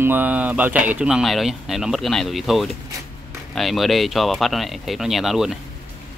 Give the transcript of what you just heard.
Bao chạy cái chức năng này đâu nhé. Đấy, nó mất cái này rồi thì thôi đấy. Đấy, MD cho vào phát nó lại thấy nó nhè ra luôn này.